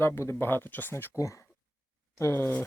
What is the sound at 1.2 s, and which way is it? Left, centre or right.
Speech, left.